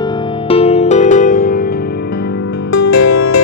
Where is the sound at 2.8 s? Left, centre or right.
Left.